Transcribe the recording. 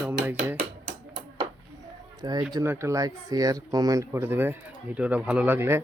কম লাগছে, তাই এর জন্য একটা like share comment করে দেবে ভিডিওটা ভালো লাগলে।